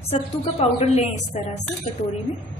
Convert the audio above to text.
सत्तू का पाउडर लें इस तरह से कटोरी में।